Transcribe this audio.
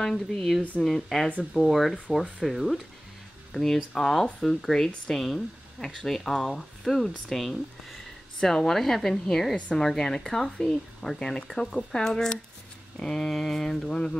Going to be using it as a board for food. I'm going to use all food grade stain, actually all food stain. So what I have in here is some organic coffee, organic cocoa powder, and one of